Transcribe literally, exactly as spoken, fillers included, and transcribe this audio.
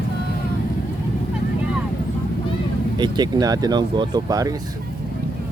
I-check natin ang Goto Paris.